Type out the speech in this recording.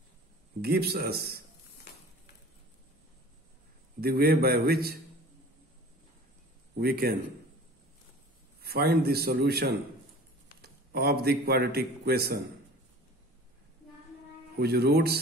Gives us the way by which we can find the solution of the quadratic equation whose roots.